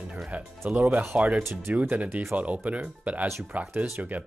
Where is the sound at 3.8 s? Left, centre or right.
Right.